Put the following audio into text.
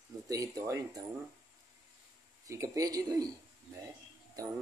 No território, então fica perdido aí, né? Então.